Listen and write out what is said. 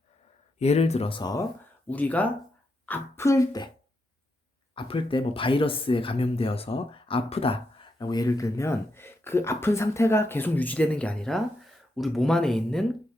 예를 들어서 우리가 아플 때 뭐 바이러스에 감염되어서 아프다라고 예를 들면 그 아픈 상태가 계속 유지되는 게 아니라 우리 몸 안에 있는